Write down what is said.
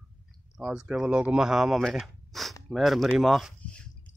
आज के व्लॉग में हम हमें मैं और मेरी माँ।